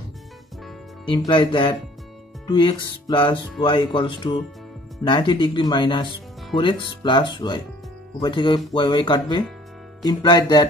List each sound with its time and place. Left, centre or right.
1.0 s speech: centre